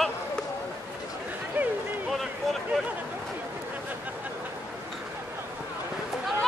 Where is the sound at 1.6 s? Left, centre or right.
Centre.